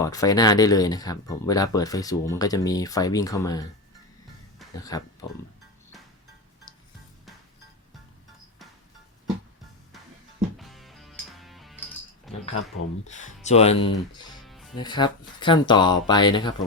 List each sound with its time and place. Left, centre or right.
0.0 s speech: centre
4.8 s speech: centre
10.6 s music: centre
12.3 s a sound: centre
13.1 s speech: left
14.3 s music: centre
14.8 s speech: centre